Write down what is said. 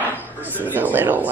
This is a little